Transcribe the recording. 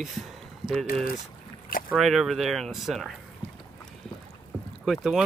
It is right over there in the center. With the one